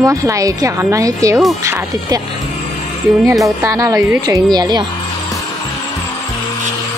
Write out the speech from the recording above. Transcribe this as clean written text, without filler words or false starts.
Muab hlais kiag qhov no thiab ces ub qhav tiag tiag. Yus niag laus tas no los yus twb tseem nyiam li os.